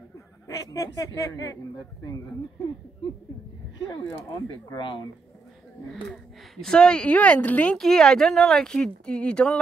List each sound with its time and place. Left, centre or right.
0.7 s speech: left
4.7 s speech: left
6.5 s speech: centre
7.7 s speech: centre